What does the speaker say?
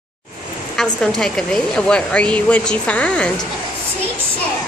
I was going to take a video. What'd you find? Seashell.